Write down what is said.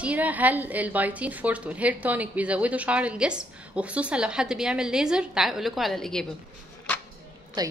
هل ال Biotin Forte وال hair tonic بيزودوا شعر الجسم، وخصوصا لو حد بيعمل ليزر؟ تعالوا أقول لكم على الإجابة. طيب.